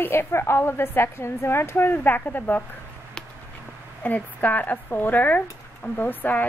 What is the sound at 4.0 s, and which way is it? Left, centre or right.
Speech, left.